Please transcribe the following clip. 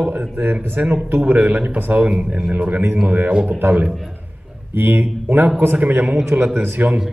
Empecé en octubre del año pasado en el organismo de agua potable y una cosa que me llamó mucho la atención.